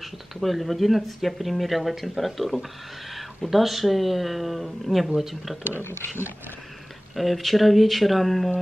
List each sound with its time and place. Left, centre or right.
0.0 s speech: centre
5.8 s speech: left
7.2 s speech: centre